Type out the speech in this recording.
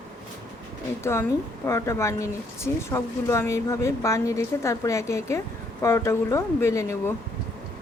এই তো আমি পরোটা বানিয়ে নিচ্ছি। সবগুলো আমি এইভাবে বানিয়ে রেখে তারপরে একে একে পরোটাগুলো বেলে নেব।